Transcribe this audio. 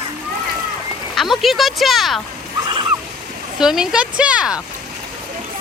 আম্মু কি করছো? সুইমিং করছো?